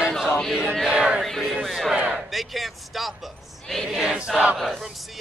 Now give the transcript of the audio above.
I'll meet them there at Freedom Square. They can't stop us. They can't stop us. From